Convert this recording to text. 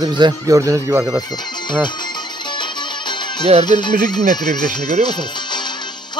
Bize gördüğünüz gibi arkadaşlar. Heh. Geldi müzik dinletiyor bize şimdi, görüyor musunuz?